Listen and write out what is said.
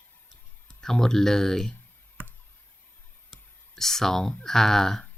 ทั้งหมดเลย 2r